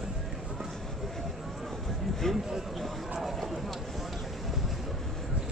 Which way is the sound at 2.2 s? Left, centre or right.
Centre.